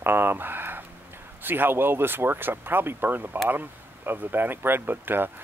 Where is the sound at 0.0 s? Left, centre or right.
Right.